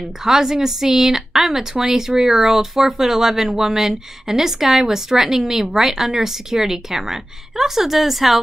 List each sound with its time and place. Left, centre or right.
0.2 s a woman's voice: centre